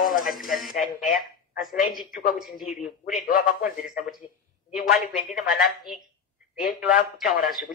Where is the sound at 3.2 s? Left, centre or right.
Left.